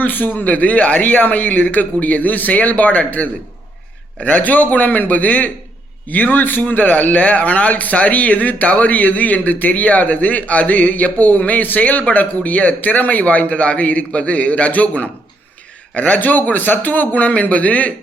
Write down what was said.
சூழ்ந்தது, அறியாமையில் இருக்கக்கூடியது, செயல்பாடற்றது. ரஜோகுணம் என்பது இருள் சூழ்ந்தது அல்ல, ஆனால் சரி எது தவறு எது என்று தெரியாதது, அது எப்பவுமே செயல்படக்கூடிய திறமை வாய்ந்ததாக இருப்பது ரஜோகுணம். சத்துவ குணம் என்பது